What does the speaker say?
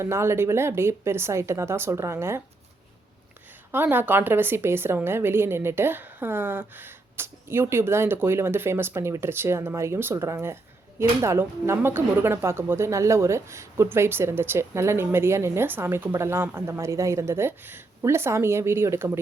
நாளடைவில் அப்படியே பெருசாகிட்டதாக தான் சொல்கிறாங்க. ஆனால் கான்ட்ரவர்சி பேசுகிறவங்க வெளியே நின்றுட்டு யூடியூப் தான் இந்த கோயிலை வந்து ஃபேமஸ் பண்ணி விட்டுருச்சு அந்த மாதிரியும் சொல்கிறாங்க. இருந்தாலும் நமக்கு முருகனை பார்க்கும்போது நல்ல ஒரு குட் வைப்ஸ் இருந்துச்சு. நல்ல நிம்மதியாக நின்று சாமி கும்பிடலாம் அந்த மாதிரி தான் இருந்தது. உள்ள சாமியை வீடியோ எடுக்க முடியல.